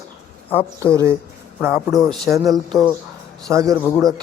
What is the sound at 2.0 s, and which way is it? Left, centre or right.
Speech, centre.